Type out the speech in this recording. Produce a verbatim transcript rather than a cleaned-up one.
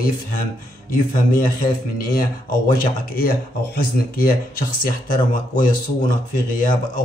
يفهم يفهم إيه خايف من إيه أو وجعك إيه أو حزنك إيه، شخص يحترمك ويصونك في غيابك. أو.